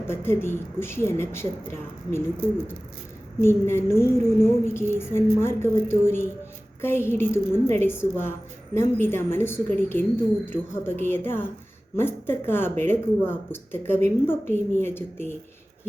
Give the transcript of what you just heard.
ಪಥದಿ ಖುಷಿಯ ನಕ್ಷತ್ರ ಮಿನುಗುವುದು. ನಿನ್ನ ನೂರು ನೋವಿಗೆ ಸನ್ಮಾರ್ಗವ ತೋರಿ ಕೈ ಹಿಡಿದು ಮುನ್ನಡೆಸುವ, ನಂಬಿದ ಮನಸ್ಸುಗಳಿಗೆಂದೂ ದ್ರೋಹ ಬಗೆಯದ, ಮಸ್ತಕ ಬೆಳಗುವ ಪುಸ್ತಕವೆಂಬ ಪ್ರೇಮಿಯ ಜೊತೆ.